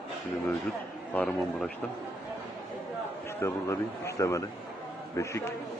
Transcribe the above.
Yine mevcut Kahramanmaraş'ta. İşte burada bir işlemeli beşik.